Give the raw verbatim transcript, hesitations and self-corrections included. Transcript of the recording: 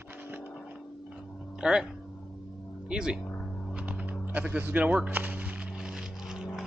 All right, easy. I think this is gonna work.